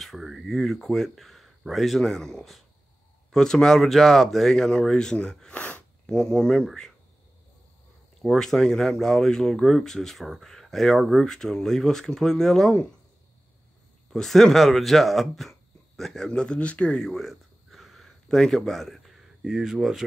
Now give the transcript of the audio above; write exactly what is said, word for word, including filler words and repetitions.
For you to quit raising animals. Puts them out of a job. They ain't got no reason to want more members. Worst thing can happen to all these little groups is for A R groups to leave us completely alone. Puts them out of a job. They have nothing to scare you with. Think about it. Use what's